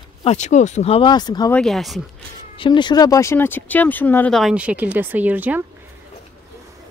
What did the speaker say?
Açık olsun, hava alsın, hava gelsin. Şimdi şura başına çıkacağım. Şunları da aynı şekilde sıyıracağım.